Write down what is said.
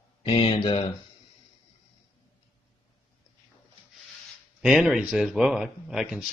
And Henry says, well, I can see.